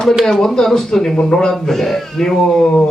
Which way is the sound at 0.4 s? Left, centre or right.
Centre.